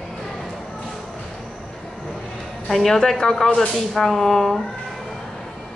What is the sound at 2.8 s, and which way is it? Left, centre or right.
Speech, centre.